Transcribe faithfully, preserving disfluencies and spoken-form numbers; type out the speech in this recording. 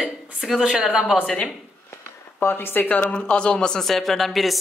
Sıkıntılı şeylerden bahsedeyim. Barfix tekrarımın az olmasının sebeplerinden birisi.